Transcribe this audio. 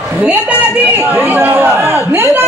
Netaji.